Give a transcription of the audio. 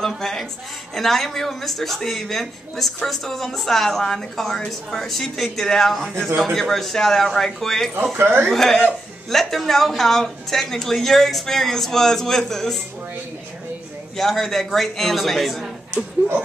Max, and I am here with Mr. Steven. Miss Crystal is on the sideline. The car is for, she picked it out. I'm just gonna give her a shout out right quick. Okay. But let them know how technically your experience was with us. Great, amazing. Y'all heard that? Great and amazing.